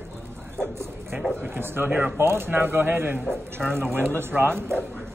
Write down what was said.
Okay, we can still hear a pulse. Now go ahead and turn the windlass rod.